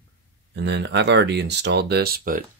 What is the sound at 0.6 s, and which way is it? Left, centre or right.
Speech, right.